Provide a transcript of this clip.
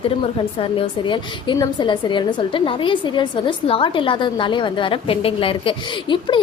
Thirumurugan sir new serial, இன்னும் சில சீரியல்னு சொல்லிட்டு நிறைய சீரியல்ஸ் வந்து ஸ்லாட் இல்லாததுனாலே வந்து வர பெண்டிங்கில் இருக்குது. இப்படி.